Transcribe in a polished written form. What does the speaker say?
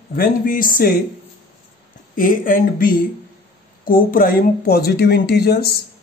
When we say a and b coprime positive integers,